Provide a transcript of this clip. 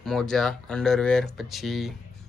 મોજા, અંડરવેર, પછી.